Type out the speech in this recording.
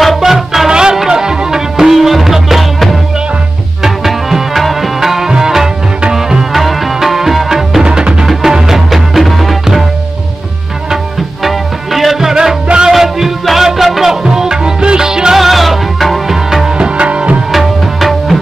برقرار په سرور کې ورته ماموره. یې غرض دا وزیر زاده په خوب ویده شه.